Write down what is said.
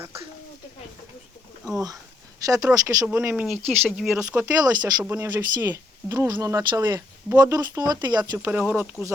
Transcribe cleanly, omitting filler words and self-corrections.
Так. О, ще трошки, щоб вони мені ті ще дві розкотилися, щоб вони вже всі дружно почали бодрствувати. Я цю перегородку.